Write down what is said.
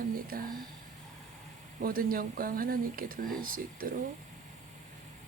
합니다. 모든 영광 하나님께 돌릴 수 있도록.